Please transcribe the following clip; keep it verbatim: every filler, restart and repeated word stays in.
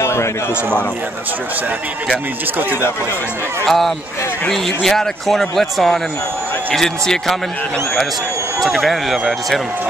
Brandon Cusimano. Yeah, the strip sack. Yeah. I mean, just go through that play for me. Um, we, we had a corner blitz on, and he didn't see it coming, and I just took advantage of it. I just hit him.